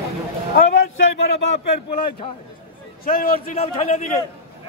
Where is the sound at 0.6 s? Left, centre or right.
Left.